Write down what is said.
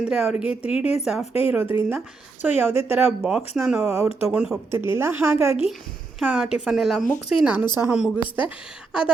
ಅಂದರೆ ಅವ್ರಿಗೆ 3 days half day ಇರೋದ್ರಿಂದ ಸೊ ಯಾವುದೇ ಥರ ಬಾಕ್ಸ್ನ ನಾವು ಅವ್ರು ತೊಗೊಂಡು ಹೋಗ್ತಿರ್ಲಿಲ್ಲ. ಹಾಗಾಗಿ ಟಿಫನ್ ಎಲ್ಲ ಮುಗಿಸಿ ನಾನು ಸಹ ಮುಗಿಸ್ದೆ.